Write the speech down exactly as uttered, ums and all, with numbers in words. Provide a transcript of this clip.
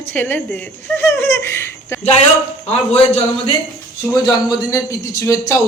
ছেলেদের। যাই হোক, আমার বউয়ের জন্মদিন, শুভ জন্মদিনের প্রীতি শুভেচ্ছা।